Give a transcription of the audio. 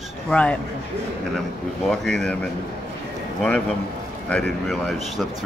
Right. And I was walking them, and one of them I didn't realize slipped through.